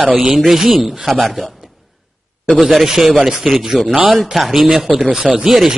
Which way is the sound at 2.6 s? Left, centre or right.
Centre.